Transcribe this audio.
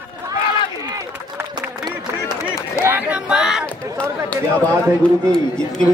क्या बात है गुरुजी, जितनी।